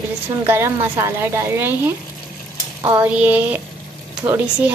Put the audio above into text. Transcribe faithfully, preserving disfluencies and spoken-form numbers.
लहसुन गरम मसाला डाल रहे हैं और ये थोड़ी सी।